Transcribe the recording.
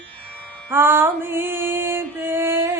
আমি।